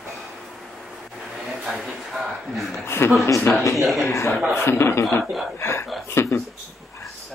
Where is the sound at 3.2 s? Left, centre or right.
Left.